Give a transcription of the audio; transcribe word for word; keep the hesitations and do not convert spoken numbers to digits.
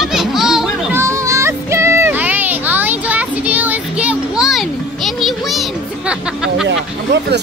Oh no, Oscar! All right, all Angel has to do is get one, and he wins. Oh yeah, I'm going for this.